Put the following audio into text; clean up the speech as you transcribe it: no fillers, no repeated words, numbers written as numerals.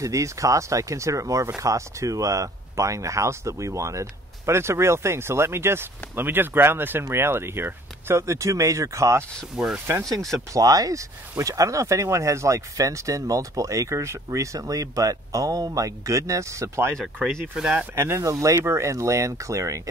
To these costs, I consider it more of a cost to buying the house that we wanted. But it's a real thing, so let me just ground this in reality here. So the two major costs were fencing supplies, which I don't know if anyone has like fenced in multiple acres recently, but oh my goodness, supplies are crazy for that. And then the labor and land clearing.